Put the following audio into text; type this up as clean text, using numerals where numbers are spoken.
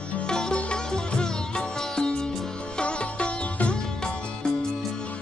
(no speech)